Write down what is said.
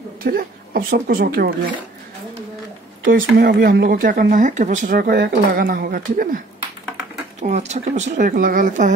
ठीक है। अब सब कुछ ओके हो गया। तो इसमें अभी हम लोग को क्या करना है, कैपेसिटर को एक लगाना होगा, ठीक है ना। तो अच्छा कैपेसिटर एक लगा लेता है।